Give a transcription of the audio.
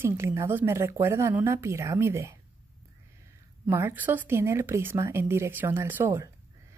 Inclinados me recuerdan una pirámide. Mark sostiene el prisma en dirección al sol.